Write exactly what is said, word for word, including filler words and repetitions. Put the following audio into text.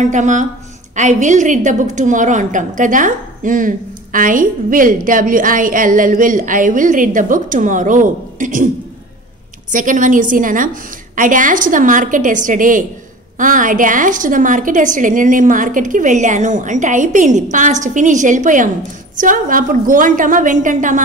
అంటామా? I will read the book tomorrow అంటాం కదా. I will, W I L L will, I will read the book tomorrow. Second one you see నానా, I dash to the market yesterday. I dash to the market yesterday. నేను నేను మార్కెట్కి వెళ్ళాను అంటే అయిపోయింది, past, finish, వెళ్ళిపోయాము. So అప్పుడు go అంటామా, వెంట్ అంటామా?